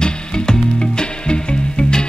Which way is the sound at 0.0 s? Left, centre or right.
Left.